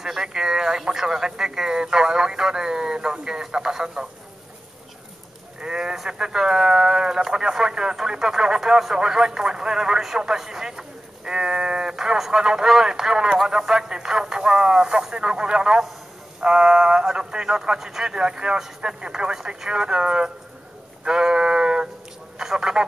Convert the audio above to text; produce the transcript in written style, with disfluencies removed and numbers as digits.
Se ve que hay mucha gente que no ha oído de lo que está pasando. Et c'est peut-être la première fois que tous les peuples européens se rejoignent pour une vraie révolution pacifique. Et plus on sera nombreux et plus on aura d'impact et plus on pourra forcer nos gouvernants à adopter une autre attitude et à créer un système qui est plus respectueux de tout simplement.